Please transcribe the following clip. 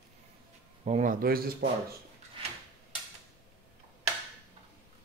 Vamos lá, dois disparos.